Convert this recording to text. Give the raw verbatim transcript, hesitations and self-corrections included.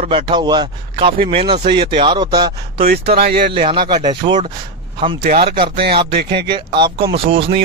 बैठा हुआ है। काफ़ी मेहनत से ये तैयार होता है। तो इस तरह ये लियाना का डैशबोर्ड हम तैयार करते हैं। आप देखें कि आपको महसूस नहीं।